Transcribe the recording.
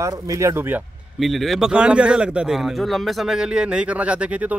मिलिया डुबिया। मिलिया डुबिया, बकान जैसा लगता है देखने में। जो लंबे समय के लिए नहीं करना चाहते खेती तो।